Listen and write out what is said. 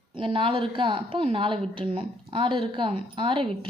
இங்கே 4 இருக்கா? அப்போ 4 விட்டுடணும். 6 இருக்கா? 6 விட்டுறணும்.